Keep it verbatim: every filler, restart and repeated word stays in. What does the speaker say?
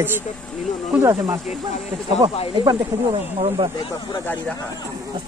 কোনটো আছে মাছ? হ'ব, একবাৰ দেখাই দিব মৰম পৰা। পুৰা গাড়ী ৰাখা।